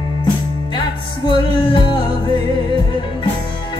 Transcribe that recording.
That's what love is.